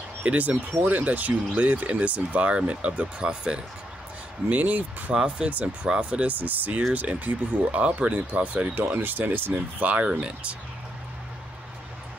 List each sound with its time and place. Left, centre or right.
0.2 s speech: right
4.5 s speech: right
5.1 s speech: centre